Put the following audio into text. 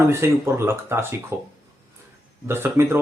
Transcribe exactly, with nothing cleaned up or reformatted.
વિષય ઉપર લખતા શીખો. દર્શક મિત્રો.